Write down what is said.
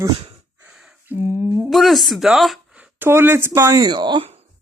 Burası da tuvalet banyo.